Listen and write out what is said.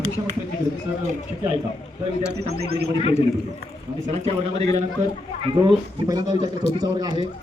अतिशय मग प्रयत्न केले की सर, शक्य आहे का? तर विद्यार्थी चांगल्या इंग्रजीमध्ये परिचय देत होते. आणि सरांच्या वर्गामध्ये गेल्यानंतर जो मी पहिल्यांदा विचार केला, चौथीचा वर्ग आहे.